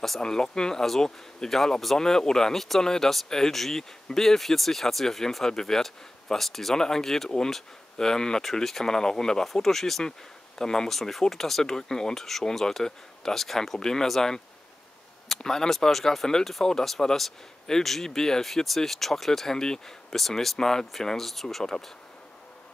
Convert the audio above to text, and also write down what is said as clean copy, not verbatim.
Was anlocken. Also egal ob Sonne oder nicht Sonne, das LG BL40 hat sich auf jeden Fall bewährt, was die Sonne angeht. Und natürlich kann man dann auch wunderbar Fotos schießen. Dann man muss nur die Fototaste drücken und schon sollte das kein Problem mehr sein. Mein Name ist Balázs Gál von TV, das war das LG BL40 Chocolate Handy. Bis zum nächsten Mal. Vielen Dank, dass ihr zugeschaut habt.